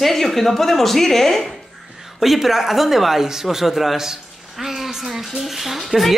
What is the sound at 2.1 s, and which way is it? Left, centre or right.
Speech, centre.